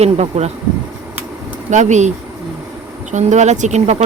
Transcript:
Chicken pakora ভাবি, সন্ধ্যেবেলা chicken pakora.